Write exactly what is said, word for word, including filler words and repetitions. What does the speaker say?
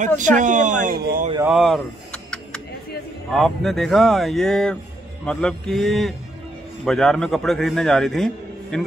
अच्छा वाह यार, आपने देखा ये मतलब कि बाजार में कपड़े खरीदने जा रही थी। इनका।